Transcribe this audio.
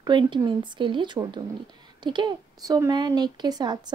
20 minutes के लिए छोड़ दूँगी, ठीक है। सो मैं नेक के साथ।